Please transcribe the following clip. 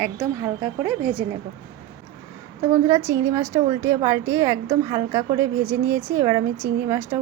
একদম হালকা করে ভেজে নেব। তো বন্ধুরা, চিংড়ি মাছটা উল্টিয়ে পাল্টিয়ে একদম হালকা করে ভেজে নিয়েছি। এবার আমি চিংড়ি মাছটা